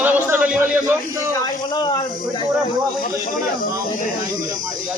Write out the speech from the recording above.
বস্তাটা নিয়ে।